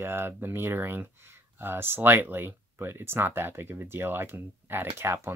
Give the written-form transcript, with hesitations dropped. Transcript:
the metering slightly, but it's not that big of a deal. I can add a cap on.